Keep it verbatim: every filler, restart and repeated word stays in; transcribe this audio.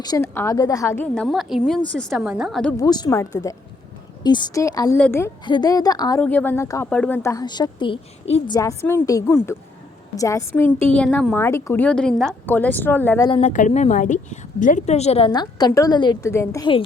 ಆಗದ ಹಾಗೆ ನಮ್ಮ ಇಮ್ಯೂನ್ ಸಿಸ್ಟಮನ್ನು ಅದು ಬೂಸ್ಟ್ ಮಾಡ್ತದೆ. ಇಷ್ಟೇ ಅಲ್ಲದೆ ಹೃದಯದ ಆರೋಗ್ಯವನ್ನು ಕಾಪಾಡುವಂತಹ ಶಕ್ತಿ ಈ ಜಾಸ್ಮಿನ್ ಟೀಗುಂಟು. ಜಾಸ್ಮಿನ್ ಟೀಯನ್ನು ಮಾಡಿ ಕುಡಿಯೋದ್ರಿಂದ ಕೊಲೆಸ್ಟ್ರಾಲ್ ಲೆವೆಲನ್ನು ಕಡಿಮೆ ಮಾಡಿ ಬ್ಲಡ್ ಪ್ರೆಷರನ್ನು ಕಂಟ್ರೋಲಲ್ಲಿ ಇಡ್ತದೆ ಅಂತ ಹೇಳಿ.